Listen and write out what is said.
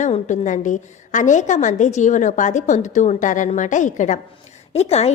ఉంటుందండి. అనేక మంది జీవనోపాధి పొందుతూ ఉంటారనమాట ఇక్కడ. ఇక.